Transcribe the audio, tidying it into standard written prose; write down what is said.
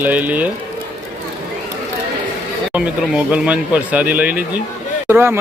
લઈ લઈએ મિત્રો, મોગલમાં પ્રસાદી લઈ લીધી. મિત્રો, આ.